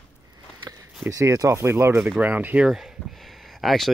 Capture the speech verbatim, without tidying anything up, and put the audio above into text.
You see it's awfully low to the ground here. Actually,